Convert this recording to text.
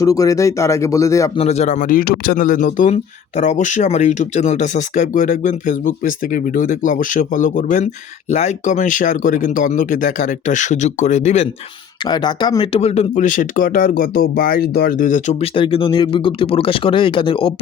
শুরু করে দেয়। তার আগে বলে দেই, আপনারা যারা আমার ইউটিউব চ্যানেলে নতুন, তারা অবশ্যই আমার ইউটিউব চ্যানেলটা সাবস্ক্রাইব করে রাখবেন। ফেসবুক পেজ থেকে ভিডিও দেখলে অবশ্যই ফলো করবেন, like, comment, share করে কিন্তু অন্যকে দেখার একটা সুযোগ করে দিবেন। আর ঢাকা metropolitan police headquarter গত 22/10/2024 তারিখ কিন্তু নিয়োগ বিজ্ঞপ্তি প্রকাশ করে। এখানে।